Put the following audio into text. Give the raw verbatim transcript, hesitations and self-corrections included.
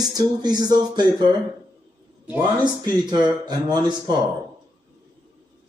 Two pieces of paper. One is Peter and one is Paul.